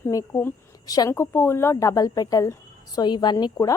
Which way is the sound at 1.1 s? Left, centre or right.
Left.